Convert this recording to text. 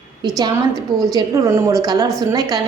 ఈ చామంతి పువ్వుల చెట్లు 2-3 కలర్స్ ఉన్నాయి, కానీ.